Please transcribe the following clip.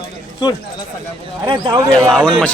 सोड. अरे जाऊ दे. लावून.